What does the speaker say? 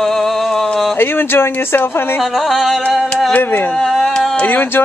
Are you enjoying yourself, honey? Vivian, are you enjoying?